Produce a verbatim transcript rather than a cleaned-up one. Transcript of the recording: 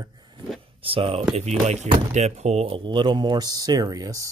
So if you like your Deadpool a little more serious,